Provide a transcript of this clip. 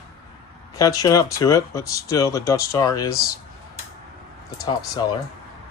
Catching up to it, but still the Dutch Star is the top seller.